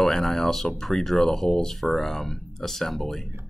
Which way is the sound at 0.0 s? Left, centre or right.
Centre.